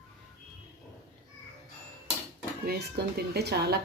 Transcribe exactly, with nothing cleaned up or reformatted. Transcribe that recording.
వేసుకొని తింటే చాలా.